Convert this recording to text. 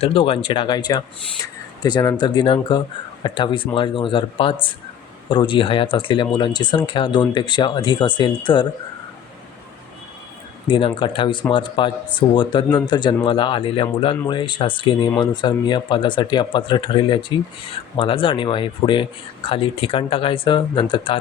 तर दोघांचे टाकायच्या. त्याच्यानंतर दिनांक 28 मार्च 2005 रोजी हयात असलेल्या मुलांची संख्या दोनपेक्षा अधिक असेल तर दिनांक 28 मार्च 5 व तदनंतर जन्माला आलेल्या मुलांमुळे शासकीय नियमानुसार मी या पदासाठी अपात्र ठरेल याची मला जाणीव आहे. पुढे खाली ठिकाण टाकायचं, नंतर तारीख.